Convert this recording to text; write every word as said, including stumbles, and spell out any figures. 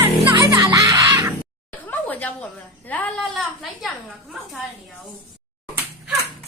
နိုင်တာလားခမောက်ဝယ်ကြဖို့မလားလာလာလာလိုက်ကြမယ်ငါခမောက်ထားတဲ့နေရာကို။